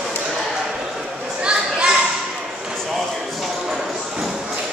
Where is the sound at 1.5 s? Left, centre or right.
Centre.